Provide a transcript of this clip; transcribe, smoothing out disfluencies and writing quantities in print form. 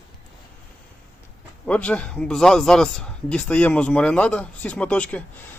Отже, зараз дістаємо з маринада всі шматочки.